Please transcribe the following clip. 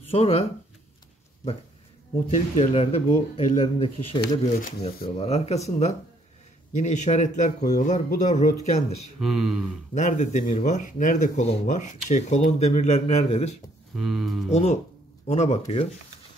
Sonra bak muhtelif yerlerde bu ellerindeki şeyle bir ölçüm yapıyorlar. Arkasında yine işaretler koyuyorlar. Bu da röntgendir. Nerede demir var? Nerede kolon var? Kolon demirler nerededir? Ona bakıyor.